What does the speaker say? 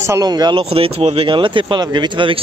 Salonga alohida e'tibor berganlar, tepalarga ветровик.